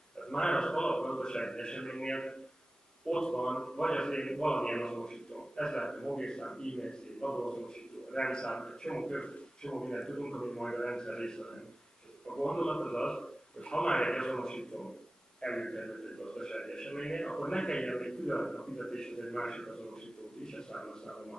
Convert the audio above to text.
Tehát már az alapgazdasági eseménynél ott van vagy az én valamilyen azonosítóm. Ez lehet a mobilszám, e-mail cím, adóazonosító, rendszám, egy csomó mindent tudunk, ami majd a rendszer része lenni. A gondolat az az, hogy ha már egy azonosítóm előkerült egy gazdasági eseménynél, akkor ne kelljen még külön a fizetéshez egy másik azonosítót is a számlaszámomat.